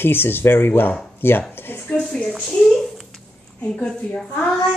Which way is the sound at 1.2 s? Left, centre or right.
Left.